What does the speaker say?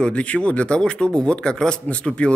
Для чего? Для того, чтобы вот как раз наступило